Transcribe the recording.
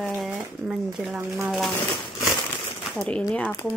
Menjelang malam. Hari ini aku